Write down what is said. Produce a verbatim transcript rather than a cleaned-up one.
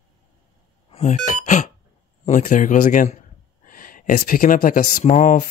Look. Look, there it goes again. It's picking up like a small